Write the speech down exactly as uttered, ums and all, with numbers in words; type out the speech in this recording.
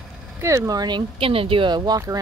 Good morning. Gonna do a walk around.